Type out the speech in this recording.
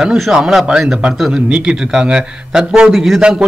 தனுஷும் அமலா பாலும் இந்த படத்துல வந்து நீக்கிட்டு இருக்காங்க. தற்போது இதுதான்.